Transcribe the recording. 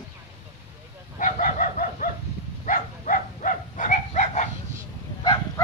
(no speech)